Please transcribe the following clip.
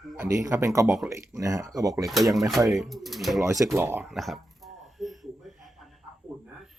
อันนี้ก็เป็นกระบอกเหล็กนะฮะกระบอกเหล็กก็ยังไม่ค่อยมีรอยสึกหรอนะครับ